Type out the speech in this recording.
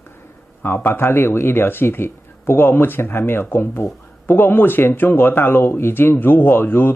把它列为医疗气体。不过目前还没有公布。不过目前中国大陆已经如火如